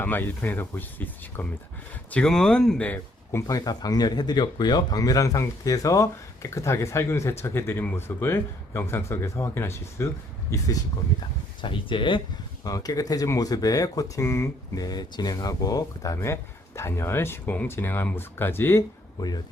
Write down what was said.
아마 1편에서 보실 수 있으실 겁니다. 지금은 네, 곰팡이 다 박멸해 드렸고요. 박멸한 상태에서 깨끗하게 살균 세척해 드린 모습을 영상 속에서 확인하실 수 있으실 겁니다. 자, 이제 깨끗해진 모습에 코팅 진행하고 그 다음에 단열 시공 진행한 모습까지 올려.